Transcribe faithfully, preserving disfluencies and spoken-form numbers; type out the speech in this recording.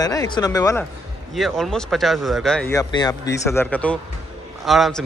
है ना, एक सौ नब्बे वाला, ये ऑलमोस्ट पचास हज़ार का है। ये अपने यहाँ पे बीस हज़ार का तो आराम से।